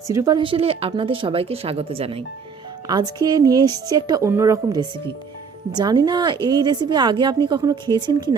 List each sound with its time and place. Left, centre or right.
0.1 s a woman's voice: centre